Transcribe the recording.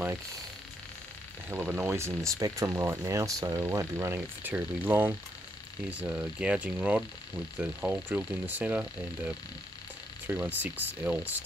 Make a hell of a noise in the Spektrum right now, so I won't be running it for terribly long. Here's a gouging rod with the hole drilled in the center and a 316L.